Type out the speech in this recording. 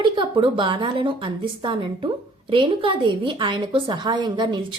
ఎప్పటికప్పుడు బాణాలను అందిస్తానంటూ రేణుకాదేవి ఆయనకు సహాయంగా.